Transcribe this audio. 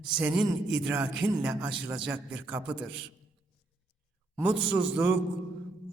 Senin idrakinle açılacak bir kapıdır. Mutsuzluk,